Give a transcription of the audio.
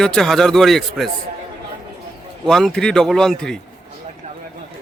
হচ্ছে হাজারদুয়ারি এক্সপ্রেস 13113।